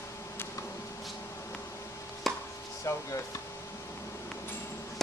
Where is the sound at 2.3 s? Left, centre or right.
Centre.